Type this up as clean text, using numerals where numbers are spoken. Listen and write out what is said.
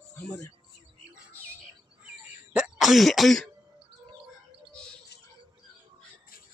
हमारे।